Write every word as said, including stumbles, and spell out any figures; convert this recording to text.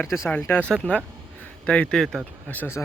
सालट्या असतात ना, त्या इथे येतात अशा.